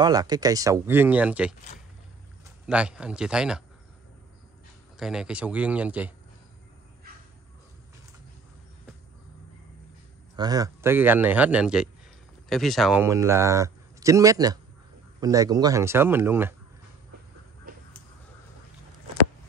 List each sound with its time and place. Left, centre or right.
0.0 s speech: centre
2.6 s a man's voice: centre
4.9 s a man's voice: centre
10.3 s a man's voice: centre
17.7 s a sound: right